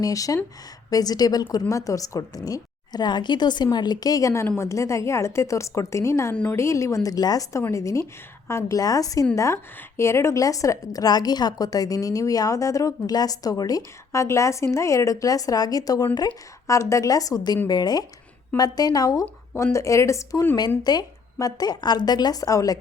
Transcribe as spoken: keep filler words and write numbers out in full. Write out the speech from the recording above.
Nation vegetable Kurma ತೋರಿಸ್ಕೊಡ್ತೀನಿ. ರಾಗಿ ದೋಸೆ ಮಾಡಲಿಕ್ಕೆ ಈಗ ನಾನು ಮೊದಲನೇದಾಗಿ ಅಳತೆ ತೋರಿಸ್ಕೊಡ್ತೀನಿ. ನಾನು ನೋಡಿ ಇಲ್ಲಿ ಒಂದು ಗ್ಲಾಸ್ ತೊಗೊಂಡಿದ್ದೀನಿ. ಆ ಗ್ಲಾಸಿಂದ ಎರಡು ಗ್ಲಾಸ್ ರಾಗಿ ಹಾಕೋತಾ ಇದ್ದೀನಿ. ನೀವು ಯಾವುದಾದ್ರೂ ಗ್ಲಾಸ್ ತೊಗೊಳ್ಳಿ, ಆ ಗ್ಲಾಸಿಂದ ಎರಡು ಗ್ಲಾಸ್ ರಾಗಿ ತೊಗೊಂಡ್ರೆ ಅರ್ಧ ಗ್ಲಾಸ್ ಉದ್ದಿನಬೇಳೆ, ಮತ್ತು ನಾವು ಒಂದು ಎರಡು ಸ್ಪೂನ್ ಮೆಂತೆ ಮತ್ತು ಅರ್ಧ ಗ್ಲಾಸ್ ಅವಲಕ್ಕಿ.